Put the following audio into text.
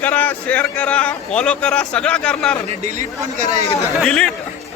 करा, शेअर करा, फॉलो करा, सगळा करणार. डिलीट पण करा एकदा. डिलीट.